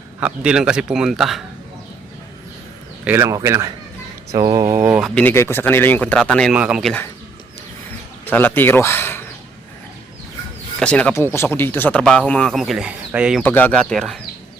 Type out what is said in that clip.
Half day lang kasi pumunta. Okay lang, okay lang. So, binigay ko sa kanila yung kontrata na yun, mga kamukil. Sa Latiro. Kasi nakapokus ako dito sa trabaho, mga kamukil eh. Kaya yung paggagater.